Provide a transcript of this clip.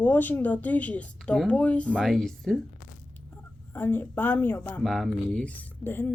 Washing the dishes. The 응? boys. Mice? 아니, mom이요, mom. Mom is. 네.